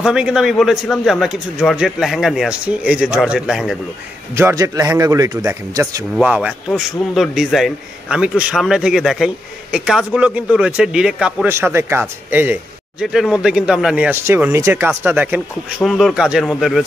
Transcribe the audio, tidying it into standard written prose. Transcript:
প্রথমে কিন্তু আমি বলেছিলাম যে আমরা কিছু জর্জেট লেহেঙ্গা নিয়ে আসছি। এই যে জর্জেট লেহেঙ্গাগুলো একটু দেখেন, জাস্ট ওয়াও, এত সুন্দর ডিজাইন। আমি একটু সামনে থেকে দেখাই, এই কাজগুলো কিন্তু রয়েছে ডিরেক্ট কাপড়ের সাথে কাজ। এই যে জর্জেটের মধ্যে কিন্তু আমরা নিয়ে আসছি এবং নিচের কাজটা দেখেন খুব সুন্দর কাজের মধ্যে রয়েছে।